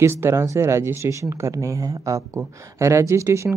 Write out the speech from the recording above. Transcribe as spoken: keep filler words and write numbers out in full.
किस तरह से रजिस्ट्रेशन करनी है आपको। रजिस्ट्रेशन।